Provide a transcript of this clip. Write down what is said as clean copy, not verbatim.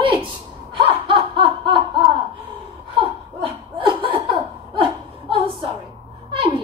Witch! Ha ha ha ha ha! Oh, sorry. I'm